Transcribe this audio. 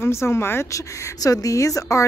Them so much. So these are